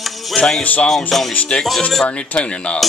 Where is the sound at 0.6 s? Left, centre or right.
Left.